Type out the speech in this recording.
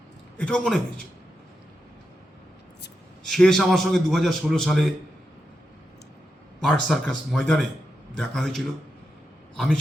এটাও মনে হয়েছে। শেষ আমার সঙ্গে 2016 সালে পার্ক সার্কাস ময়দানে দেখা হয়েছিল। আমি।